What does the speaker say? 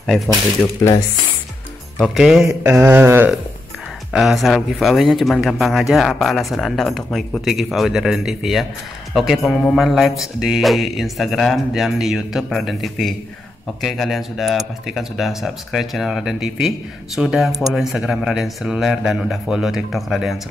iPhone 7 Plus. Oke, syarat giveaway-nya cuman gampang aja. Apa alasan Anda untuk mengikuti giveaway dari Raden TV ya? Oke, pengumuman live di Instagram dan di YouTube Raden TV. Oke, kalian sudah pastikan sudah subscribe channel Raden TV, sudah follow Instagram Raden Seluler, dan udah follow TikTok Raden.